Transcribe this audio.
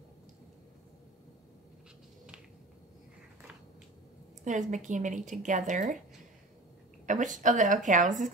There's Mickey and Minnie together. I wish, oh, okay, I was just